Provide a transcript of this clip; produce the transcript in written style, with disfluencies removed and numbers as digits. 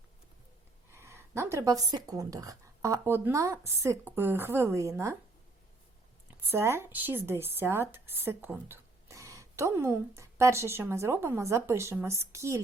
Нам треба в секундах, а одна хвилина – це 60 секунд. Тому перше, що ми зробимо, запишемо, скільки.